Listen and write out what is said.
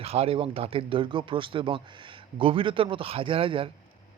হাড় এবং দাঁতের দৈর্ঘ্য, প্রস্থ এবং গভীরতার মতো হাজার হাজার।